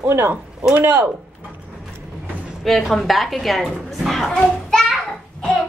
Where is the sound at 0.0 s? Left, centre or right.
Right.